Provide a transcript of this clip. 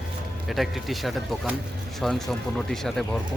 এটা একটি টি শার্টের দোকান, স্বয়ংসম্পূর্ণ টি শার্টে ভরপুর।